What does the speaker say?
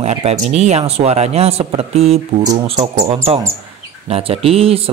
RPM ini yang suaranya seperti burung sogo ontong. Nah, jadi